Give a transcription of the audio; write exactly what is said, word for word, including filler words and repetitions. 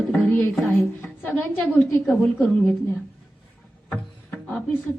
घरी यायचं आहे. सगळ्यांच्या गोष्टी कबूल करून घेतल्या. ऑफिस.